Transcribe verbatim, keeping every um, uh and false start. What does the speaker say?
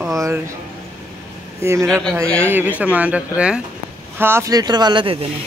और ये मेरा भाई है, ये भी सामान रख रहे हैं। हाफ लीटर वाला दे देना।